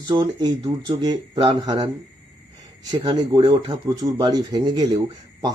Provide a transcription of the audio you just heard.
জন এই দুর্যোগে প্রাণ হারান। সেখানে গড়ে ওঠা প্রচুর বাড়ি ভেঙে গেলেও।